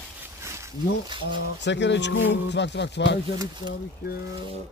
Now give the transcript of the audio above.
Jo, a Sekerečku, cvak, cvak, cvak. Já bych.